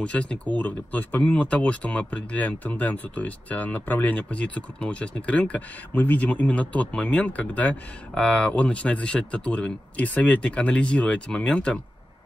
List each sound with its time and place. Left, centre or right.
0.0 s speech: centre